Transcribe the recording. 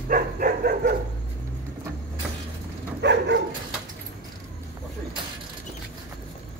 (no speech)